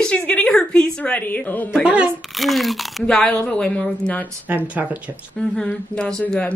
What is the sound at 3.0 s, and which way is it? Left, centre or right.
A woman's voice, centre.